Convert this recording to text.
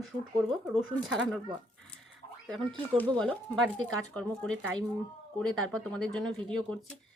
Shoot করব রসুন ছাড়ানোর পর। তো এখন কি করব বলো, বাড়িতে কাজকর্ম করে টাইম করে তারপর তোমাদের জন্য ভিডিও করছি।